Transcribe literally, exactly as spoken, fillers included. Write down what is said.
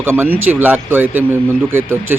ఒక మంచి వ్లాగ్తో అయితే మేము ముందుకైతే వచ్చే.